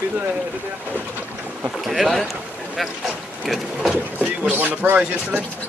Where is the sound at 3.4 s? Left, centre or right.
Centre.